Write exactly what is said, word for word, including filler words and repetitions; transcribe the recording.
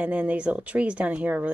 And then these little trees down here are really